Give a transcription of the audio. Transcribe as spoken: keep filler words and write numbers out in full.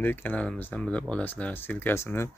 Kanalimizdan bilib olasizlar. Ссылка sini.